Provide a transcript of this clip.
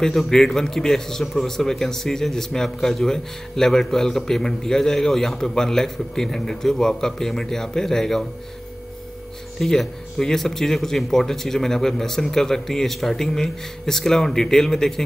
पे तो ग्रेड 1 की भी assistant professor vacancies है, जिसमें आपका जो है लेवल 12 का पेमेंट दिया जाएगा और यहाँ पे 1,15,000 जो है वो आपका पेमेंट यहाँ पे रहेगा। ठीक है, तो ये सब चीज़ें कुछ इंपॉर्टेंट चीज़ें मैंने आपको मेंशन कर रखी है स्टार्टिंग में। इसके अलावा डिटेल में देखेंगे।